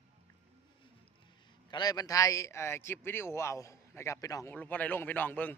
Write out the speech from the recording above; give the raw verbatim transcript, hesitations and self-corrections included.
ก็เลยบรรทายเอ่อคลิปวิดีโอเอานะครับพี่น้องพอได้ลงพี่น้องเบิ้ง